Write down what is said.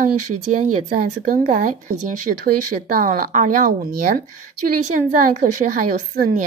上映时间也再次更改，已经是推迟到了2025年，距离现在可是还有4年。